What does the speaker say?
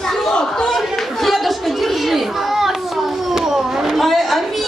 Все, кто? Дедушка, держи.